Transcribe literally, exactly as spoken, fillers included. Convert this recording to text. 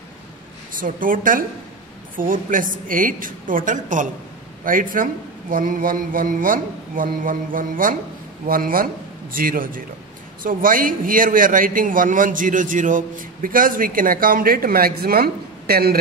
So total four plus eight, total twelve. Right from one one one one, one one one one, one one zero zero. So why here we are writing one one zero zero? Because we can accommodate maximum ten.